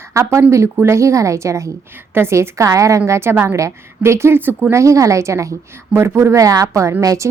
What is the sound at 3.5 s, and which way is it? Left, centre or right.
Speech, right.